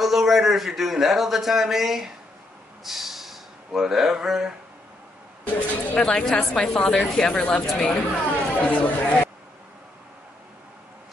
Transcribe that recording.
Lowrider if you're doing that all the time, eh? Whatever. I'd like to ask my father if he ever loved me.